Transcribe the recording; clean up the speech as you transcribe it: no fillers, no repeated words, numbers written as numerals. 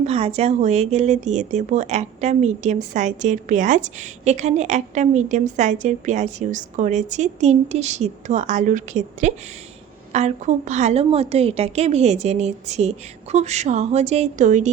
ভাজা হয়ে গেলে দিয়ে দেব একটা মিডিয়াম সাইজের পেঁয়াজ। এখানে একটা মিডিয়াম সাইজের পেঁয়াজ ইউজ করেছি 3টে সিদ্ধ আলুর ক্ষেত্রে। আর খুব ভালো মতো এটাকে ভেজে নিচ্ছি। খুব সহজেই তৈরি।